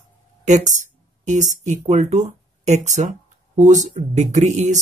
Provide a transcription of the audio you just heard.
X is equal to x whose degree is